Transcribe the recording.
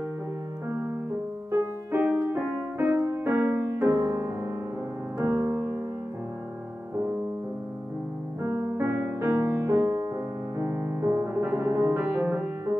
(no speech)